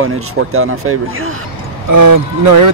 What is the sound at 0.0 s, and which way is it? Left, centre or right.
Speech, right.